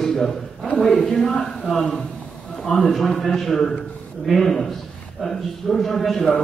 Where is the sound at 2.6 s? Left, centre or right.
Centre.